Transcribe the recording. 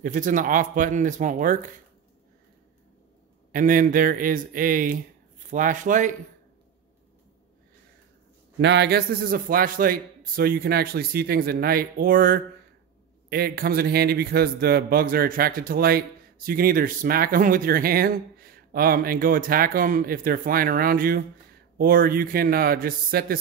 If it's in the off button, this won't work. And then there is a flashlight. Now, I guess this is a flashlight so you can actually see things at night, or it comes in handy because the bugs are attracted to light. So you can either smack them with your hand and go attack them if they're flying around you, or you can just set this